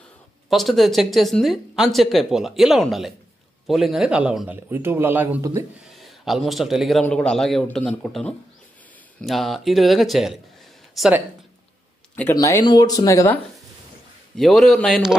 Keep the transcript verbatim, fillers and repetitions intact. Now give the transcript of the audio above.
First check చేసింది uncheck అయిపోవాలి. ఇలా ఉండాలి పోలింగ్ అనేది, అలా ఉండాలి. యూట్యూబ్లో అలాగే ఉంటుంది, ఆల్మోస్ట్ ఆ టెలిగ్రామ్లో కూడా అలాగే ఉంటుంది అనుకుంటాను. ఈ విధంగా చేయాలి. సరే, ఇక్కడ నైన్ ఓట్స్ ఉన్నాయి కదా, ఎవరెవరు నైన్.